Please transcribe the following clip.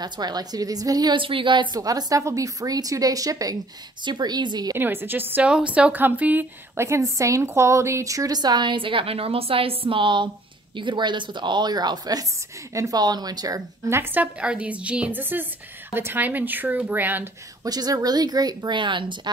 That's why I like to do these videos for you guys. A lot of stuff will be free 2-day shipping. Super easy. Anyways, it's just so, so comfy, like insane quality, true to size. I got my normal size small. You could wear this with all your outfits in fall and winter. Next up are these jeans. This is the Time and Tru brand, which is a really great brand.